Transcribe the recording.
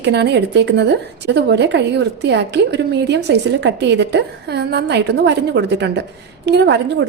ചിക്കനാണ് എടുത്തേക്കുന്നത്. ഇതുപോലെ കഴുകി വൃത്തിയാക്കി ഒരു മീഡിയം സൈസിൽ കട്ട് ചെയ്തിട്ട് നന്നായിട്ടൊന്ന് വരഞ്ഞു കൊടുത്തിട്ടുണ്ട്. ഇങ്ങനെ വരഞ്ഞു.